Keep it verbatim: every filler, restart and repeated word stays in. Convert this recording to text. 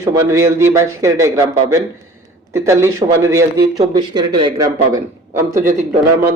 Omani Real দিয়ে বাইশ carat এক গ্রাম পাবেন, তেতাল্লিশ ওমানি রিয়াল দিয়ে চব্বিশ ক্যারেটের এক গ্রাম পাবেন। আন্তর্জাতিক ডলার মান।